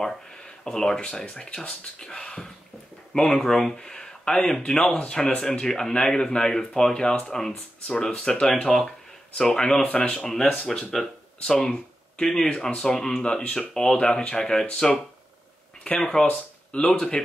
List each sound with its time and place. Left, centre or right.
0.7 s speech: centre
9.8 s speech: left
10.1 s speech: centre
16.0 s speech: centre